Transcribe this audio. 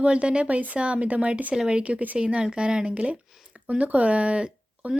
അതുപോലെ തന്നെ പൈസ അമിതമായിട്ട് ചിലവഴിക്കുകയൊക്കെ ചെയ്യുന്ന ആൾക്കാരാണെങ്കിൽ ഒന്ന്.